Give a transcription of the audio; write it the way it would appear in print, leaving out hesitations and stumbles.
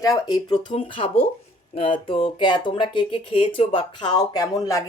এটা এই প্রথম খাবো। তো তোমরা কে কে খেয়েছো বা খাও, কেমন লাগে?